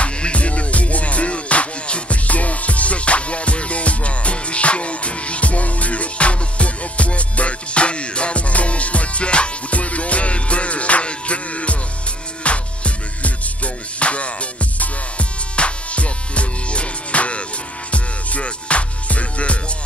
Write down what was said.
We in it for a meal ticket to be gold successful. I don't know to prove a show. Usual hit up on the front, up front, back to back. I don't know, it's like that. With the game bangers ain't get. And the hits don't stop. Sucker. Check it. Hey, Dad.